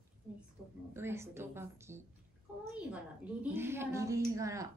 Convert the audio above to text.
ウエストもウエスト履き。可愛い柄、リリー柄。リリー柄。